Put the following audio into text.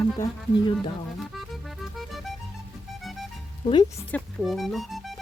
Ньюдаун. Листя повно.